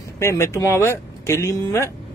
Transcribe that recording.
මේ මෙතුමාව කෙලින්ම.